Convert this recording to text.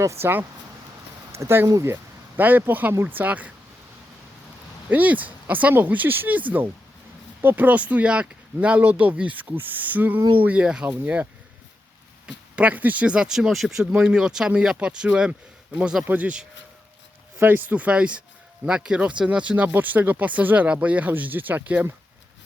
Kierowca. I tak jak mówię, daję po hamulcach i nic, a samochód się śliznął. Po prostu jak na lodowisku, sru jechał, nie? Praktycznie zatrzymał się przed moimi oczami, ja patrzyłem, można powiedzieć, face to face na kierowcę, znaczy na bocznego pasażera, bo jechał z dzieciakiem.